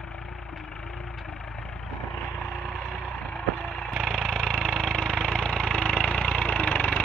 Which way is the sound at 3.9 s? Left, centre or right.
Centre.